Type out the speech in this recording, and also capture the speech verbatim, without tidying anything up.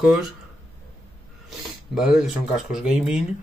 ¿Vale? Que son cascos gaming.